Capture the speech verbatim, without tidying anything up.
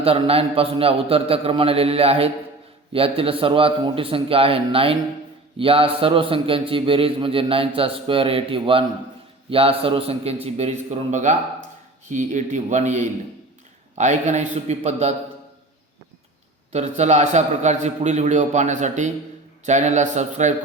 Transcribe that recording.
नंतर नाईनपासून या उतरत्या क्रमाने लिहिलेल्या आहेत. यातील सर्वात मोठी संख्या आहे नाईन. या सर्व संख्यांची बेरीज म्हणजे नाईनचा square eighty one. या सर्व संख्यांची बेरीज करून बघा, ही एटी वन येईल. आहे का नाही सोपी पद्धत? तर चला, अशा प्रकारचे पुढील व्हिडिओ पाहण्यासाठी चॅनलला सबस्क्राईब.